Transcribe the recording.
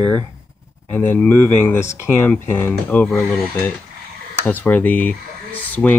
And then moving this cam pin over a little bit. That's where the swing.